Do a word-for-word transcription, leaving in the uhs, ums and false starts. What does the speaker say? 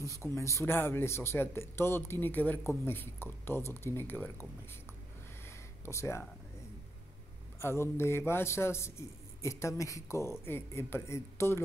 Inconmensurables, o sea, todo tiene que ver con México, todo tiene que ver con México. O sea, a donde vayas está México, en, en, en todo lo